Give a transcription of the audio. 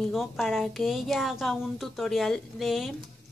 Para que ella haga un tutorial de